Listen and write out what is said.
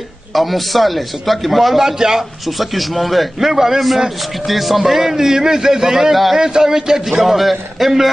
À mon salaire, c'est toi qui m'as choisi. C'est pour ça que je m'en vais. Sans discuter, sans bavardage. Je m'en vais.